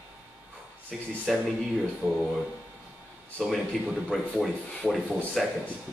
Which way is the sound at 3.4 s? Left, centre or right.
Centre.